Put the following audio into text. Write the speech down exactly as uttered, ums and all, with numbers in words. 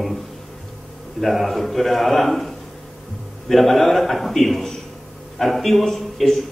La doctora Adam, de la palabra activos. Activos es